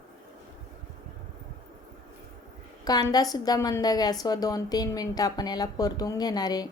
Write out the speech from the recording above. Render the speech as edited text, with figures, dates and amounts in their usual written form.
कांदासुद्धा मंद गॅसवर 2-3 मिनटं आपण याला परतून घेणार आहे.